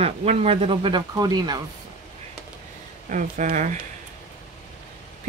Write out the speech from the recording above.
One more little bit of coating of